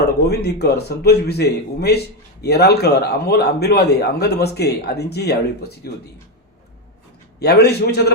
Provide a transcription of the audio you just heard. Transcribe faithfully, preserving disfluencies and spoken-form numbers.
गोविंद इक्कर, संतोष भिसे, उमेश येरालकर, अमोल आंबिलवादे, अंगद मस्के आदींची यावेळी उपस्थिती होती. यावेळी शिवछत्रपती.